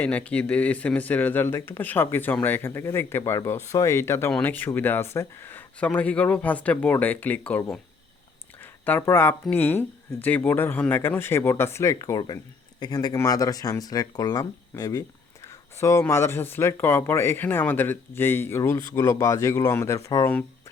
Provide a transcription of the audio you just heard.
নাকি SMS এর result দেখতে পাই, সব কিছু আমরা এখান থেকে দেখতে পারবো। সো এইটাতে অনেক সুবিধা আছে। সো আমরা কী করবো, ফার্স্টে বোর্ডে ক্লিক করব। তারপর আপনি যেই বোর্ডের হন না কেন সেই বোর্ডটা সিলেক্ট করবেন। এখান থেকে মাদ্রাসা আমি সিলেক্ট করলাম মেবি। সো মাদ্রাসা সিলেক্ট করার পর এখানে আমাদের যেই রুলসগুলো বা যেগুলো আমাদের ফর্ম